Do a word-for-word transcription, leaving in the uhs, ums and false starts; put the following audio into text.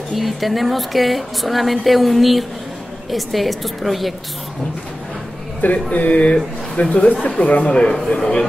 Y tenemos que solamente unir este, estos proyectos. Eh, dentro de este programa de, de gobierno